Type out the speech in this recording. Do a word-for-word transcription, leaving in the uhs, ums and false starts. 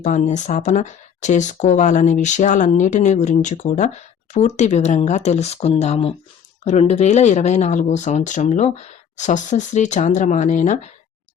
దీపాన్ని స్థాపన చేసుకోవాలనే విషయాలన్నిటిని గురించి కూడా పూర్తి వివరంగా తెలుసుకుందాము. రెండు వేల ఇరవై నాలుగో సంవత్సరంలో స్వస్తిశ్రీ చాంద్రమానేన.